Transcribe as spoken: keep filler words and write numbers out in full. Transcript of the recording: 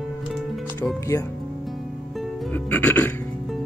Stop किया।